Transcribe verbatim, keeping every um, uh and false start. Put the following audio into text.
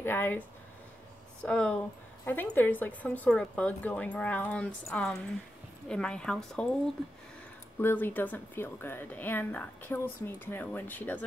Guys, so I think there's like some sort of bug going around um, in my household. Lily doesn't feel good, and that kills me to know when she doesn't.